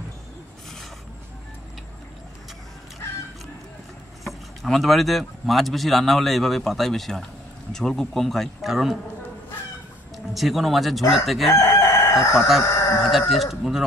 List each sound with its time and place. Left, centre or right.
4.2 s speech: centre
10.1 s speech: centre
11.5 s crowing: left
12.4 s speech: centre
12.6 s chicken: left
13.3 s speech: centre